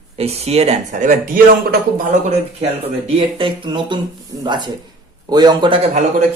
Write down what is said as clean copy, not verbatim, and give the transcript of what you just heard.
এই সি এর অ্যান্সার। এবার ডি এর অঙ্কটা খুব ভালো করে খেয়াল করবে, ডি এরটা একটু নতুন আছে, ওই অঙ্কটাকে ভালো করে।